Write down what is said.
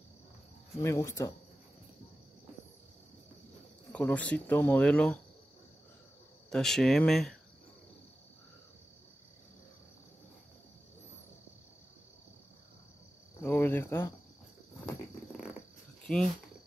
Me gusta. Colorcito, modelo. Talle M. Luego de acá. Aquí.